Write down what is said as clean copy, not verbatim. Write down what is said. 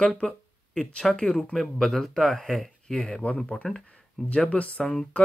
इच्छा के रूप में बदलता है, ये है बहुत इंपॉर्टेंट। जब संकल्प।